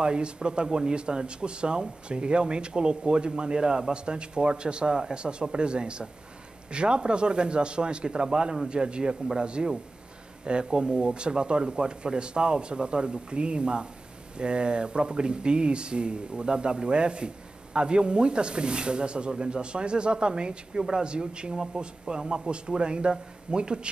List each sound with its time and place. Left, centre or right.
0.0 s speech: right